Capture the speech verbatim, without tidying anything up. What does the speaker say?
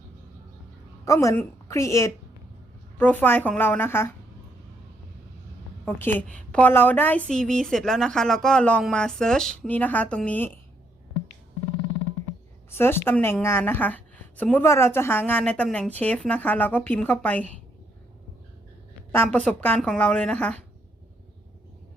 ก็เหมือน create profile ของเรานะคะ โอเค พอเราได้ CV เสร็จแล้วนะคะ เราก็ลองมา search นี่นะคะ ตรงนี้ search ตำแหน่งงานนะคะ สมมุติว่าเราจะหางานในตำแหน่งเชฟนะคะ เราก็พิมพ์เข้าไป ตามประสบการณ์ของเราเลยนะคะ